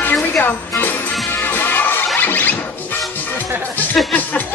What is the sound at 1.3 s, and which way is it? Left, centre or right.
Music, left.